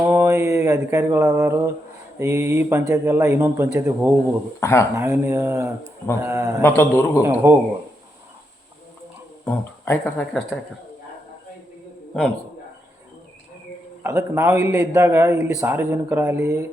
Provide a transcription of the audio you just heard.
ಈಗ ಅಧಿಕಾರಿಗಳಾದವರು ಈ ಈ ಪಂಚಾಯತಿ ಎಲ್ಲ ಇನ್ನೊಂದು ಪಂಚಾಯತಿಗೆ ಹೋಗ್ಬೋದು. ನಾವೇನು ಮತ್ತೊಂದು ಊರಿಗೆ ಹೋಗ್ಬೋದು. ಹೋಗ್ಬೋದು. ಹ್ಞೂ, ಆಯ್ತು, ಆಯ್ತು, ಅಷ್ಟೇ ಆಯ್ತು. ಹ್ಞೂ ಸರ್. ಅದಕ್ಕೆ ನಾವು ಇಲ್ಲಿ ಇದ್ದಾಗ ಇಲ್ಲಿ ಸಾರ್ವಜನಿಕರಲ್ಲಿ.